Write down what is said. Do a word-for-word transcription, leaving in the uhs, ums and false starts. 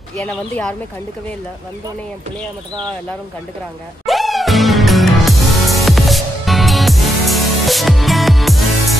என்னை வந்து யாருமே கண்டுக்கவே இல்லை. வந்தோடனே என் பிள்ளைய மட்டும் தான் எல்லாரும் கண்டுக்கிறாங்க.